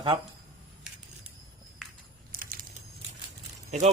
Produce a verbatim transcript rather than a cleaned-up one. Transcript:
ครับ แล้วก็